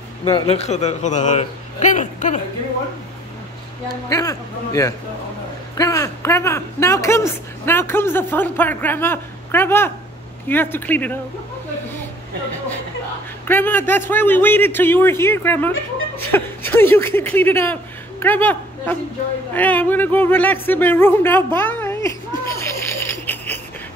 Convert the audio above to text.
No, look, hold on, hold on, hold on. Grandma, Grandma. Give me one. Grandma. Yeah. Grandma, Grandma, now comes the fun part, Grandma. Grandma, you have to clean it up. Grandma, that's why we waited till you were here, Grandma. So you can clean it up. Grandma, I'm gonna go relax in my room now. Bye.